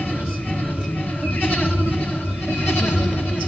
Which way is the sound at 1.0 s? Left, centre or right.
Left.